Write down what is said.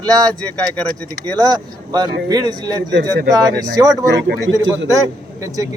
जे काय करायचे ते केलं, पण बीड जिल्ह्यातली जनता आणि शेवटवरून कुणीतरी बघतंय त्यांचे की.